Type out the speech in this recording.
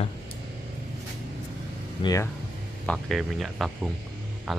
Ini ya, pakai minyak tabung.